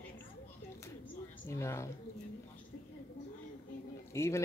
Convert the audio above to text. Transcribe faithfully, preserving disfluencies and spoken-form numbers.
You know, even